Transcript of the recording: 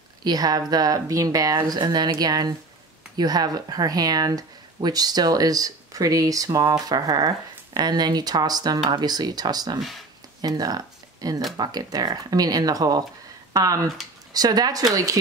You have the bean bags, and then again, you have her hand, which still is pretty small for her. And then you toss them, obviously you toss them in the bucket there. I mean, in the hole. So that's really cute.